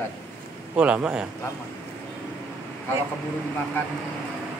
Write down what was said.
Oh, lama ya? Lama. Kalau keburu dimakan.